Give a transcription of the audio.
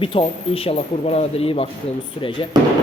Bir ton inşallah kurbana kadar iyi baktığımız sürece.